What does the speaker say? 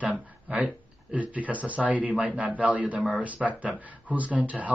them, right? It's because society might not value them or respect them. Who's going to help?